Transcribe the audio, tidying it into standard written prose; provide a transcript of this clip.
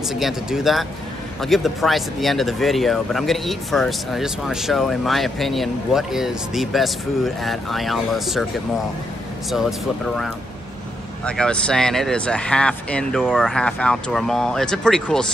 Again to do that. I'll give the price at the end of the video, but I'm gonna eat first, and I just wanna show, in my opinion, what is the best food at Ayala Circuit Mall. So let's flip it around. Like I was saying, it is a half indoor, half outdoor mall. It's a pretty cool